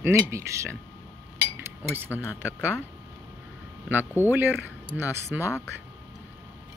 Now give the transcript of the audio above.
Не більше. Ось вона така. На колір, на смак.